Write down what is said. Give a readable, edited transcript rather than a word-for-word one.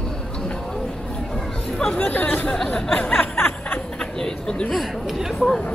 Il y avait trop de gens.